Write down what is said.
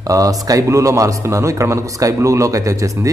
Sky బ్లూలో మారుస్తున్నాను. ఇక్కడ మనకు sky బ్లూలోకి అయితే వచ్చేసింది.